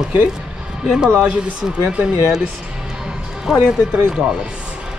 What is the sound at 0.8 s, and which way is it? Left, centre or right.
Speech, centre.